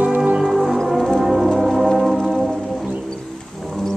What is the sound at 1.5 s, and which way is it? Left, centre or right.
Music, centre.